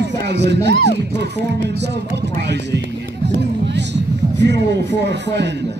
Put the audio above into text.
2019 performance of Uprising includes Funeral for a Friend,